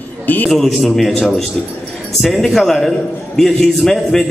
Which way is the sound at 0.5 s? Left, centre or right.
Centre.